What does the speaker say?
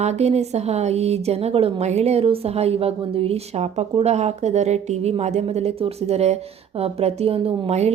ಹಾಗೇನೆ ಸಹ ಈ ಜನಗಳು, ಮಹಿಳೆಯರು ಸಹ ಇವಾಗ ಒಂದು ಇಡೀ ಶಾಪ ಕೂಡ ಹಾಕ್ತಿದ್ದಾರೆ. TV ಮಾಧ್ಯಮದಲ್ಲೇ ತೋರಿಸಿದ್ದಾರೆ. ಪ್ರತಿಯೊಂದು ಮಹಿಳೆ.